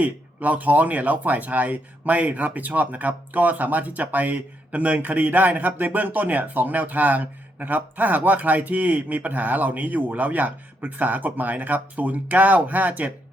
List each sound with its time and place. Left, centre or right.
0.0 s speech: right